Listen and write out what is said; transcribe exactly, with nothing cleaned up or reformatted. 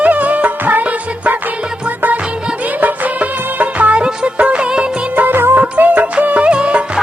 పరిశుద్ధ పిలుపుతో నిన్ను పిలిచే. పరిశుద్ధుడే నిన్ను రూపించే.